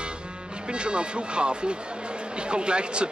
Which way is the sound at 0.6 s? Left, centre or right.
Right.